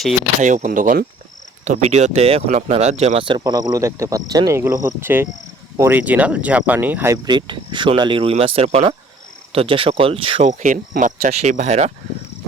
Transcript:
ভাই ও বন্ধুগণ, তো ভিডিওতে এখন আপনারা যে মাছের পোনাগুলো দেখতে পাচ্ছেন এগুলো হচ্ছে অরিজিনাল জাপানি হাইব্রিড সোনালি রুই মাছের পোনা। তো যে সকল শৌখিন মাছ চাষি ভাইরা